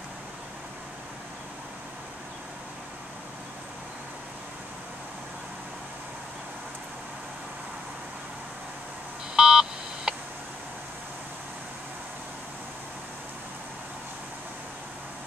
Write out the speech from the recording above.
(no speech)